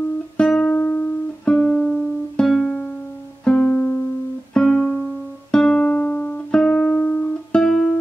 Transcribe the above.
(no speech)